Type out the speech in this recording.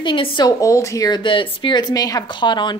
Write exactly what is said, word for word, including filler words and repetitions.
Everything is so old here, the spirits may have caught on.